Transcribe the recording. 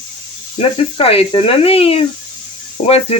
Натискаєте на неї, у вас.